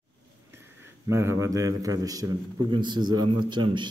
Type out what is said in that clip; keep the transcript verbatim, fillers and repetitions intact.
Merhaba değerli kardeşlerim. Bugün sizlere anlatacağım